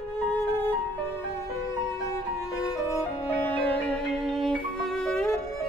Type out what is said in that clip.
(no speech)